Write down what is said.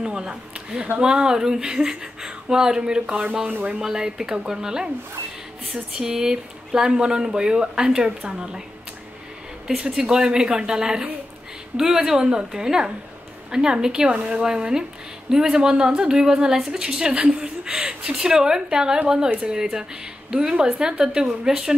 होला। उहाँहरू मेरो घरमा आउनुभयो मलाई पिकअप गर्नलाई। त्यसपछि प्लान बनाउनु भयो एन्टवर्प जानलाई। त्यसपछि गयौँ एक घन्टा लाएर, 2 बजे बन्द हुन्थ्यो होइन। अनि हामीले के भनेर गयौँ भने 2 बजे बन्द हुन्छ, 2 बज्न लागिसक्यो, छिटो छिटो जानुपर्छ। छिटो छिटो गयौँ, त्यहाँ गएर बन्द भइसक्यो रहेछ। 2 पनि बजेको थिएन, तर त्यो रेस्टुरेन्ट।